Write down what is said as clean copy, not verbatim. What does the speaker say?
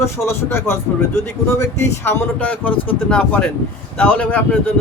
1600 টাকা খরচ পড়বে। যদি কোনো ব্যক্তি সামান্য টাকা খরচ করতে না পারেন, তাহলে ভাই আপনার জন্য।